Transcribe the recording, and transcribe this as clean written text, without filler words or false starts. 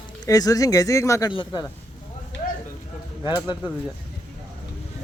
ए सुरेश, घ्यायचं की एक माकड लटकायला? घरात लटकत तुझ्या.